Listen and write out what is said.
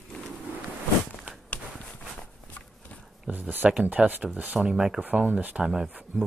This is the second test of the Sony microphone. This time I've moved